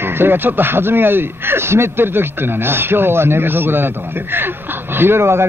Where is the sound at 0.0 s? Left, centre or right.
Right.